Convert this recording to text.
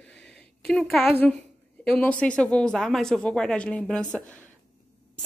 Que no caso, eu não sei se eu vou usar, mas eu vou guardar de lembrança.